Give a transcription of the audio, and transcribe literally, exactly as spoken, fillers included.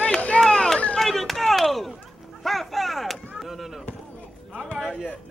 Great job! Way to go! High five! No, no, no. All right. Not yet.